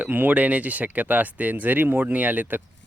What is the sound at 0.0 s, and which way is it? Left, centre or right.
Speech, right.